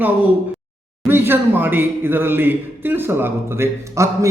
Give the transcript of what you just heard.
ನಾವು ರಿವಿಷನ್ ಮಾಡಿ ಇದರಲ್ಲಿ ತಿಳಿಸಲಾಗುತ್ತದೆ. ಆತ್ಮೀಯ.